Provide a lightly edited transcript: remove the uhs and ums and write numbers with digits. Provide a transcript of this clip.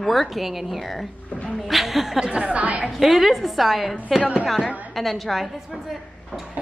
Working in here. I made it. It's a science. It is a science. Hit it on the counter and then try. But this one's a